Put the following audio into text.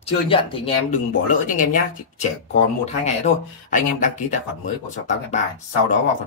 Chưa nhận thì anh em đừng bỏ lỡ nha anh em nhé, chỉ còn 1-2 ngày thôi. Anh em đăng ký tài khoản mới của 68 Game Bài, sau đó vào phần.